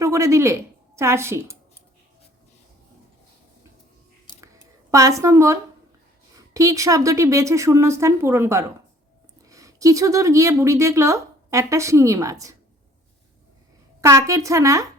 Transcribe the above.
করে দিলে চাষি। 5 নম্বর, ঠিক শব্দটি বেছে শূন্যস্থান পূরণ করো। কিছু দূর গিয়ে বুড়ি দেখল একটা শিঙি মাছ। কাকের ছানা।